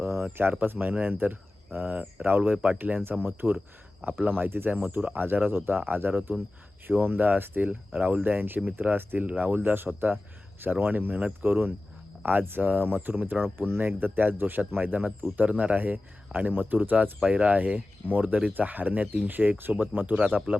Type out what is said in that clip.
4-5 महिन्यानंतर राहुलभाई पाटील यांचा मथुर, आपला माहितीच आहे, मथुर आजारात होता. आजारातून शिवमदा असतील, राहुलदा यांचे मित्र असतील, राहुलदा स्वतः, सर्वांनी मेहनत करून आज मथुर मित्रांनो पुन्हा एकदा त्याच जोशात मैदानात उतरणार आहे. आणि मथुरचा आज पायरा आहे मोरदरीचा हरण्या 301 सोबत मथुर आज आपला.